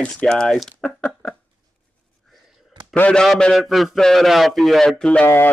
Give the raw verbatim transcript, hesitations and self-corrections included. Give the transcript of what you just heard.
Thanks, guys. Predominant for Philadelphia, Claude.